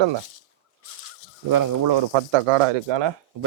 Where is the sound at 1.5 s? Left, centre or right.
Right.